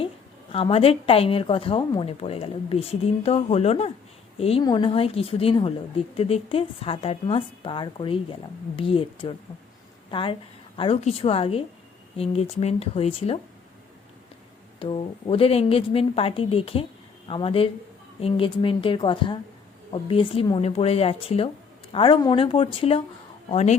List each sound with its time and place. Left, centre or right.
0.5 s a woman's voice: left
14.8 s a woman's voice: left